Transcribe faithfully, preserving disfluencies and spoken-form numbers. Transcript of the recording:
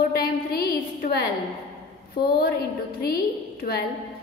Four times three is twelve. four into three, twelve.